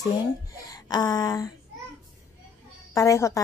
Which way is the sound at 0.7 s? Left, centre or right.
Centre.